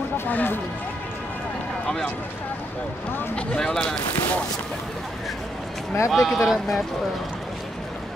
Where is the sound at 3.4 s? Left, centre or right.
Centre.